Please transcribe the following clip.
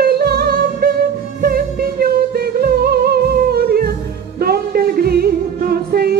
El Ande se tiñó de gloria, donde el grito se